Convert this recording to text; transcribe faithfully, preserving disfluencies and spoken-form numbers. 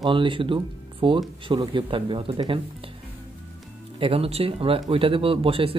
Only শুধু four ষোলো cube থাকবে। অর্থাৎ দেখেন এখন হচ্ছে আমরা ওইটাতে বসাইছি।